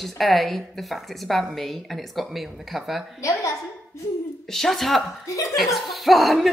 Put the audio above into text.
Is A, the fact it's about me and it's got me on the cover. No, it doesn't. Shut up! It's fun!